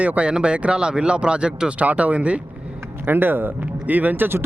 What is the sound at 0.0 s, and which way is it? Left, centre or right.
Speech, right.